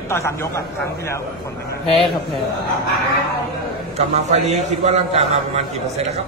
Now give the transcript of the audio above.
ต่อยสามยกอะครั้งที่แล้วผลเป็นไง แพ้ครับแพ้ กลับมาไฟต์นี้คิดว่าร่างกายมาประมาณกี่เปอร์เซ็นต์แล้วครับ